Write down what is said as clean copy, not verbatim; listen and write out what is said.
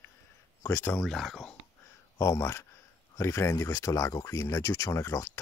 Questo è un lago. Omar, riprendi questo lago qui, laggiù c'è una grotta.